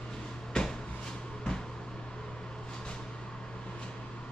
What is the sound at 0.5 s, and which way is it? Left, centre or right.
Cupboard open or close, centre.